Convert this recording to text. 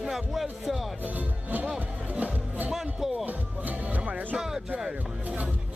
Have well start. Have manpower. Yeah, man, Hard drive.